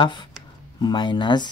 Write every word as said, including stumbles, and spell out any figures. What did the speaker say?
Half minus.